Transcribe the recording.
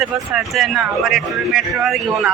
बसायचं आहे ना, मेट्रोमध्ये घेऊन.